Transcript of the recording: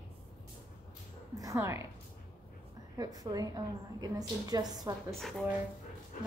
All right. Hopefully, oh my goodness, I just swept this floor.